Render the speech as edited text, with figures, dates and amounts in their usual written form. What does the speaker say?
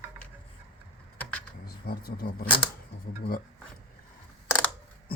To jest bardzo dobre, bo w ogóle.